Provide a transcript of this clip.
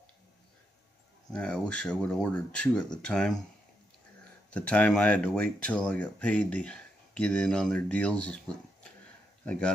I wish I would have ordered two at the time. At the time I had to wait till I got paid to get in on their deals, but I got